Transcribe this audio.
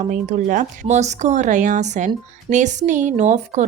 அமைந்துள்ள மொஸ்கோ, ரயாசன், நிஸ்னி நோவ்கொரோட்.